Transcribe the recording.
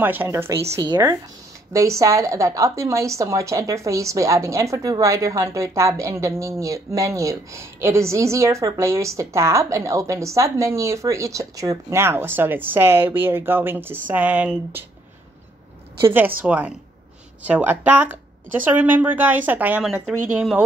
March interface here. They said that optimize the March interface by adding Infantry Rider Hunter tab in the menu. It is easier for players to tab and open the submenu for each troop now. So let's say we are going to send to this one. So attack. Just remember guys that I am on a 3D mode.